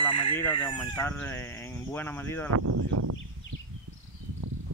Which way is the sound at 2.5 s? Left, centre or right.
Right.